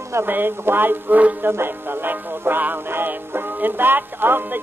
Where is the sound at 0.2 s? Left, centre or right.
Right.